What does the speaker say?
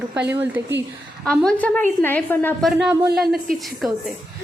रुपाली बोलते की अमोलचं माहीत नाही, पण अपर्णा अमोलला नक्कीच शिकवते.